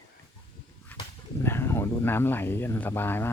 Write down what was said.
นะฮะโหดูน้ำไหลเย็นสบายมาก